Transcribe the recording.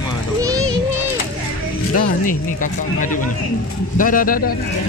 Dah ni kakak dengan adik ni. Dah.